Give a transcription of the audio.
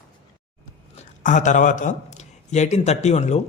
ఆ తర్వాత 1831లో.